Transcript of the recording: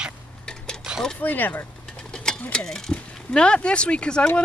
Hopefully never. I'm kidding. Not this week, because I want